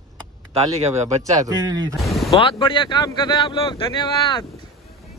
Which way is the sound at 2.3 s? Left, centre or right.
Centre.